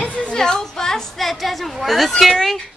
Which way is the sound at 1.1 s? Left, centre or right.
Centre.